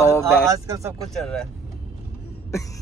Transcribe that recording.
आजकल सब कुछ चल रहा है।